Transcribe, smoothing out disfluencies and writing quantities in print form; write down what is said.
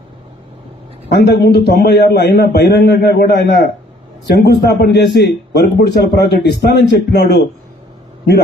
అంతకుముందు 96లో అయినా బహిరంగంగా కూడా ఆయన శంకుస్థాపన చేసి వరికపూడిశెల ప్రాజెక్టు ఇస్తానని చెప్పినాడు. మీరు.